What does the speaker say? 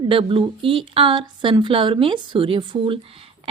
Sunflower means सूर्यफूल.